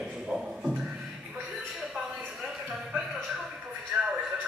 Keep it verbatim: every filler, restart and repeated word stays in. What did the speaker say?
I modliłem się do Pana i zadałem pytanie: Panie, dlaczego mi powiedziałeś? Dlaczego